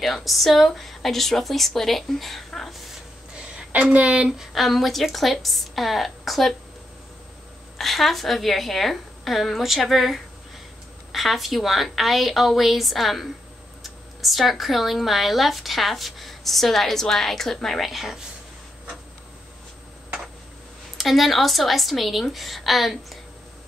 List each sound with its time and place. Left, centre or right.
0.0 s speech: centre
3.7 s speech: right
4.5 s speech: centre
7.7 s speech: centre
21.0 s speech: centre